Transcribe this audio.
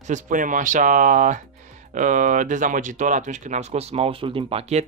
să spunem așa, dezamăgitor atunci când am scos mouse-ul din pachet.